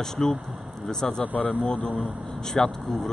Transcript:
Ślub, wysadza parę młodą, świadkōw,